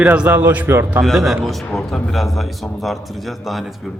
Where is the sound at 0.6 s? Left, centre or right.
Right.